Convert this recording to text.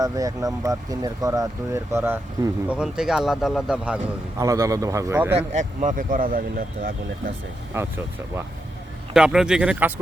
যাবে 1 নাম্বার, 3-এর করা, 2-এর করা, ওখান থেকে আলাদা আলাদা ভাগ হবে। আলাদা আলাদা ভাগ হয়ে যায়। সব এক এক মাপে করা যাবে না তো আগুনের কাছে। আচ্ছা আচ্ছা, বাহ। আপনারা যে এখানে কাজ